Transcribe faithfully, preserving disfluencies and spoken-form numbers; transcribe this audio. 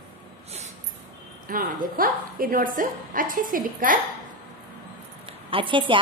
हाँ देखो, ये नोट्स अच्छे से लिखकर अच्छे से।